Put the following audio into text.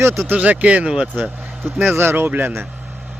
Тут уже кинув оце. Тут не зароблене.